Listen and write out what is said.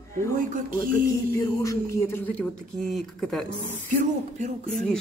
Ой, какие пироженки. Это же вот эти вот такие, как это... Пирог, пирог.